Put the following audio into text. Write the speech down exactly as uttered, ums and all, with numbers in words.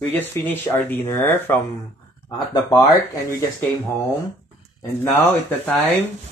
We just finished our dinner from uh, at the park and we just came home. And now it's the time.